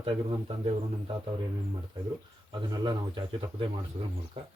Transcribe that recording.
ಮಾಡ್ತಾಯಿದ್ರು ನಮ್ಮ ತಂದೆಯವರು, ನಮ್ಮ ತಾತವರು ಏನೇನು ಮಾಡ್ತಾಯಿದ್ರು, ಅದನ್ನೆಲ್ಲ ನಾವು ಚಾಚು ತಪ್ಪದೆ ಮಾಡಿಸೋದ್ರ ಮೂಲಕ.